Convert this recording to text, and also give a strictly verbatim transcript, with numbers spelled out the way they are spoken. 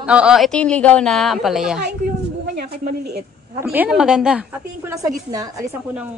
Oo, ito yung ligaw na ampalaya. Kain ko yung bunga niya kahit maliliit. Hatiin Yan ang maganda. Hatiin ko lang sa gitna, alisan ko ng